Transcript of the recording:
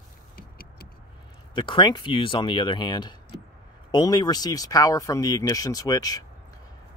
The crank fuse, on the other hand, only receives power from the ignition switch.